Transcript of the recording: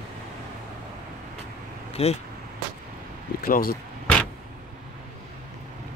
Okay, we close it.